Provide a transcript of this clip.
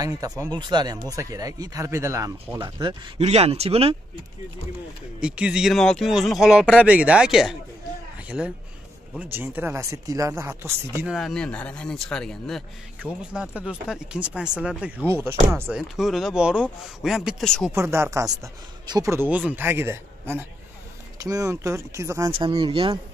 Magnitofon, Bluetooth'lari ham bo'lsa kerak. И torpedalarning holati. Yurganichi buni? 226 ming. 226 ming o'zini halol пробег ida, aka. Akalar, buni Gentra Lacetti'larda hatto сиденья larni ham нормальный chiqarganda, Cobaltlarda, do'stlar, ikkinchi pozitsiyalarda yo'qda shu narsa. Endi to'rida boru, u ham bitta shopirni orqasida. Shopirni o'zini tagida. Mana 2014, 200 qancha ming yurgan.